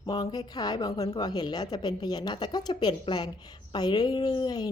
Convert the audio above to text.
มองคล้ายๆ บางคนก็บอกเห็นแล้วจะเป็นพญานาคแต่ก็จะเปลี่ยนแปลงไปเรื่อยๆ